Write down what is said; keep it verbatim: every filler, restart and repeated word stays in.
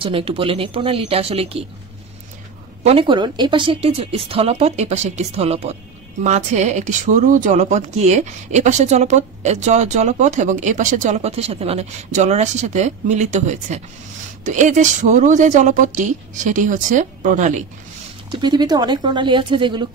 জন্য একটু বলে নিই প্রণালীটা আসলে কি। মনে করুন এই পাশে একটি স্থলপথ, এ পাশে একটি স্থলপথ, মাঝে একটি সরু জলপথ গিয়ে এ পাশে জলপথ জলপথ এবং এ পাশের জলপথের সাথে মানে জলরাশির সাথে মিলিত হয়েছে। তো এই যে সরু যে জলপথটি সেটি হচ্ছে প্রণালী। তো পৃথিবীতে অনেক প্রণালী আছে যেগুলো।